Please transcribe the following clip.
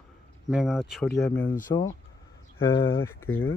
맹아 처리하면서 그